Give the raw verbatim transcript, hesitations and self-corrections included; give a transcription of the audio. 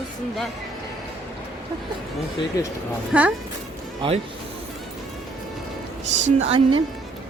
Aslında. Bu şey geçti abi. Ha? Ay. Şimdi annem.